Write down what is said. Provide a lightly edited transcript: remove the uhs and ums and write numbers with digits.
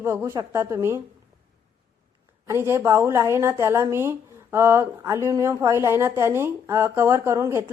बघू शकता तुम्ही. आणि जे बाऊल आहे ना, त्याला मी अल्युमिनियम फॉईल आहे ना, त्याने कवर करून घेतलं.